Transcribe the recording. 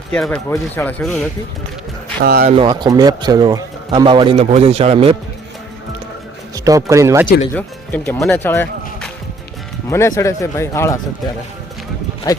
અત્યારે ભાઈ ભોજનશાળા શરૂ નથી. આનો આખો મેપ છે, જો આંબાવાડીનો ભોજનશાળા મેપ. સ્ટોપ કરીને વાંચી લેજો, કેમ કે મને ચડે છે ભાઈ આળસ અત્યારે.